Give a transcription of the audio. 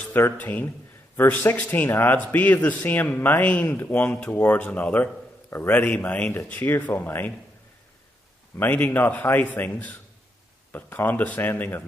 13. Verse 16 adds, be of the same mind one towards another, a ready mind, a cheerful mind, minding not high things, but condescending of